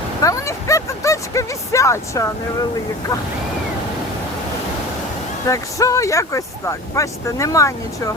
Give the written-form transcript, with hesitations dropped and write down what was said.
Та у них п'ята точка висяча, а не велика. Так що якось так. Бачите, нема нічого.